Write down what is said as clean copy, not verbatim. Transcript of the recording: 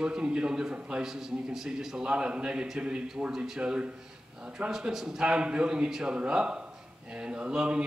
And you get on different places and you can see just a lot of negativity towards each other. Try to spend some time building each other up and loving.